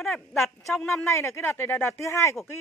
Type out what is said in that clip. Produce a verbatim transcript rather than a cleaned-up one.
Đợt trong năm nay là cái đợt này là đợt thứ hai của cái.